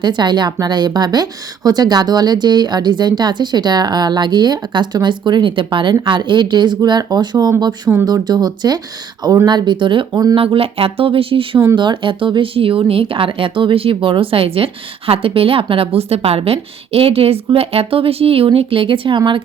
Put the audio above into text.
চাইলে আপনারা এভাবে হচ্ছে গাদোয়ালের যেই ডিজাইনটা আছে সেটা লাগিয়ে কাস্টমাইজ করে নিতে পারেন। আর এই ড্রেসগুলোর অসম্ভব সৌন্দর্য হচ্ছে ওড়নার ভিতরে। ওড়নাগুলো এত বেশি সুন্দর, এত বেশি ইউনিক আর এত বেশি বড় সাইজের, হাতে পেলে আপনারা বুঝতে পারবেন। এই ড্রেসগুলো এত বেশি ইউনিক লেগেছে আমার।